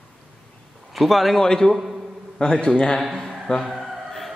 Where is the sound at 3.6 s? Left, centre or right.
Centre.